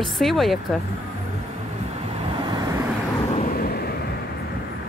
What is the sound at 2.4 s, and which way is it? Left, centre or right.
Vehicle, centre.